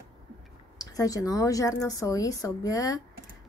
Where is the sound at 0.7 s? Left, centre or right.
Centre.